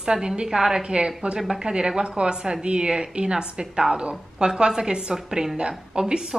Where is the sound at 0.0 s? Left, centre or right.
Centre.